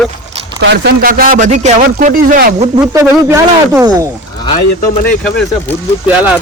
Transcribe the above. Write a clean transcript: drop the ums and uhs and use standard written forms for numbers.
કરશન કાકા, બધી કહેવત ખોટી છે. ભૂત ભૂત તો બધું પ્યાલા હતું. હા, એ તો મને ખબર છે, ભૂત ભૂત પેલા.